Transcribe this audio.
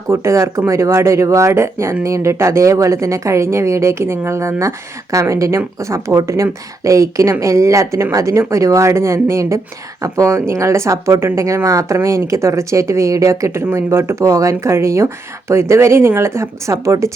കൂട്ടുകാർക്കും ഒരുപാട് ഒരുപാട് നന്ദിയുണ്ട് കേട്ടോ. അതേപോലെ തന്നെ കഴിഞ്ഞ വീഡിയോയ്ക്ക് നിങ്ങൾ തന്ന കമൻറ്റിനും സപ്പോർട്ടിനും ലൈക്കിനും എല്ലാത്തിനും അതിനും ഒരുപാട് നന്ദിയുണ്ട്. അപ്പോൾ നിങ്ങളുടെ സപ്പോർട്ട് ഉണ്ടെങ്കിൽ മാത്രമേ എനിക്ക് തുടർച്ചയായിട്ട് വീഡിയോ ഒക്കെ ഇട്ടിട്ട് മുൻപോട്ട് പോകാൻ കഴിയൂ. അപ്പോൾ ഇതുവരെ നിങ്ങൾ സപ്പോർട്ട്